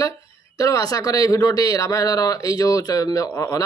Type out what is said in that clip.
ତେଣୁ ଆଶା କରେ ଏଇ ଭିଡ଼ିଓଟି ରାମାୟଣର ଏଇ ଯେଉଁ।